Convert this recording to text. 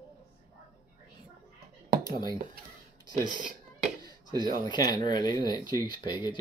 I mean, it says it on the can really, isn't it? Juice Pig. It